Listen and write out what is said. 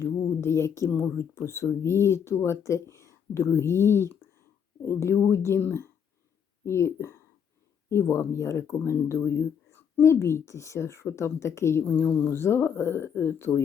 Люди, які можуть посовітувати другим людям. І вам я рекомендую. Не бійтеся, що там такий у ньому той.